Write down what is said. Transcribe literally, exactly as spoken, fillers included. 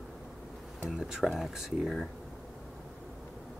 in the tracks here.